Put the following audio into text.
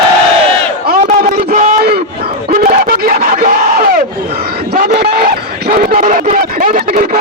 আমরা বলতে চাই, যাদের।